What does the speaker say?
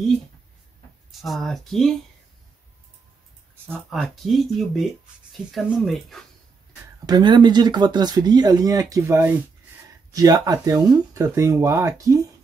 A aqui, A aqui e o B fica no meio. A primeira medida que eu vou transferir, a linha que vai de A até 1, que eu tenho o A aqui.